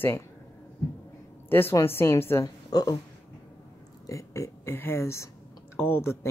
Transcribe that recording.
See, this one seems to, uh-oh, it has all the things.